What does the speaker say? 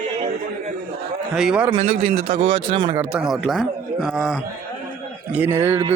ఈ వారం ఎందుకు ఇంత తక్కువగా వచ్చినాయి మనకు అర్థం కావట్లే. ఈ నెల.